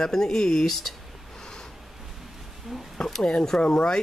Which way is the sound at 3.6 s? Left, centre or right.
Left.